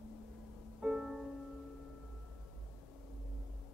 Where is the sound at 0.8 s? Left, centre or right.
Right.